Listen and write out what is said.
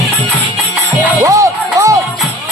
ஓ ஓ.